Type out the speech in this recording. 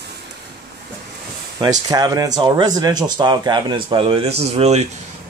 Nice cabinets, all residential style cabinets, by the way. This is really